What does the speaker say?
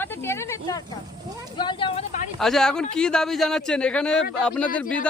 আচ্ছা, এখন কি দাবি জানাচ্ছেন এখানে আপনাদের?